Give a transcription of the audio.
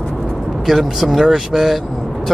Get him some nourishment and